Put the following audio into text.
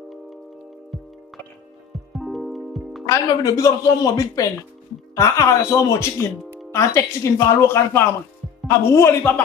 I remember to big up some more big pen and order some more chicken and take chicken from a local farmer. Have a whole heap of.